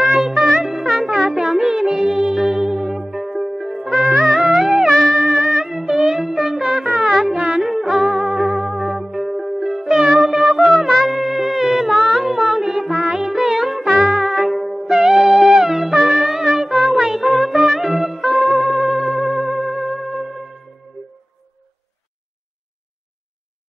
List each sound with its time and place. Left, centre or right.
0.0 s music: centre
7.3 s music: right
7.6 s music: centre
10.2 s wind instrument: centre
12.3 s music: centre